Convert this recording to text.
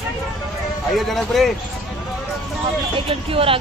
आइए जनकपुरी। एक लड़की और।